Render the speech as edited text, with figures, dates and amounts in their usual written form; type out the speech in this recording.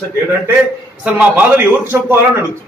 ఏంటంటే అసలు మా బాధలు ఎవరికి చెప్పుకోవాలని అడుగుతున్నాం.